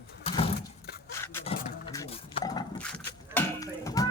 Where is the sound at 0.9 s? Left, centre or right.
Left.